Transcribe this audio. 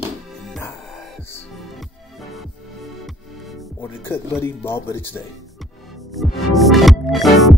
and knives. Order the Cut Buddy, Ball Buddy today.